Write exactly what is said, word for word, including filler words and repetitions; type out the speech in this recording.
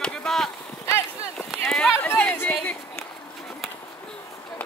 Go back. Excellent. Yeah, yeah, easy, easy, easy.